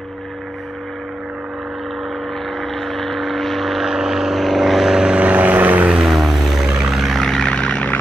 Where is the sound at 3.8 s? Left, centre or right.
Centre.